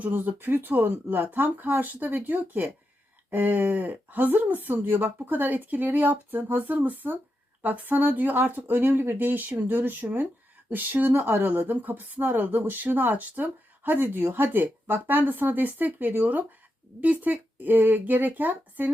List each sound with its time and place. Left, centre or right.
0.0 s speech: right